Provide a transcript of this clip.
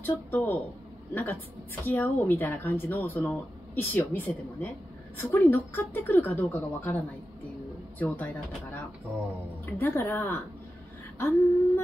ちょっとなんか付き合おうみたいな感じのその意思を見せてもね、そこに乗っかってくるかどうかがわからないっていう状態だったから。だからあんま